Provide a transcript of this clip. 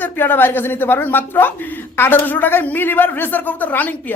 পেয়ারটা বাইরের কাছে নিতে পারবেন মাত্র 1800 টাকায় মিলিবার রেসার কবুতর রানিং পেয়ার।